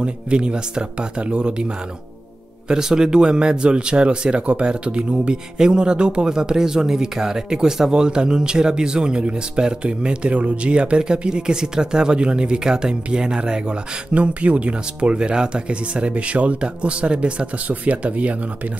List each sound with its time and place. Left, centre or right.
0.0 s speech: right
2.7 s speech: centre; by 18.4 s right